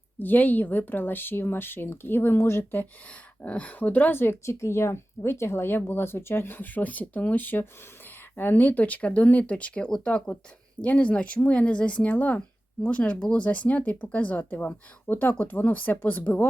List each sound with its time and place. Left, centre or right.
0.2 s speech: left
3.1 s speech: centre